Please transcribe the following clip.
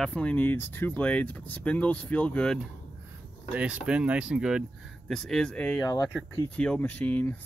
Definitely needs two blades, but the spindles feel good. They spin nice and good. This is a electric PTO machine.